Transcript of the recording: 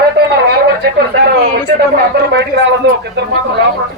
వాళ్ళు కూడా చెప్పారు సార్, వచ్చేటప్పుడు అందరూ బయటికి రావద్దు, ఒక ఇద్దరు మాత్రం లోపల.